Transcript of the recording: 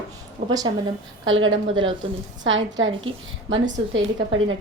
ఉపశమనం కలగడం మొదలవుతుంది. సాయంత్రానికి మనసు తేలికపడినట్టు.